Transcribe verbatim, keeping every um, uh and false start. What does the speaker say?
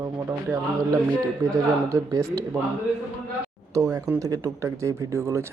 মোটামুটি আলহামদুলিল্লাহ মিট মেজাজের মধ্যে বেস্ট। এবং তো এখন থেকে টুকটাক যে ভিডিওগুলো।